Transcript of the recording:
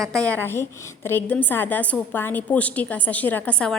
तयार आहे. तर एकदम साधा, सोपा आणि पौष्टिक असा शिरा कसा.